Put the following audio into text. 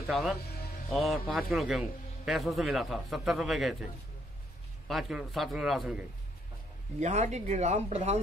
चावल और 5 किलो गेहूँ पैसों से मिला था, 70 रुपए गए थे, 5 kilo 7 kilo ration के। यहाँ के ग्राम प्रधान।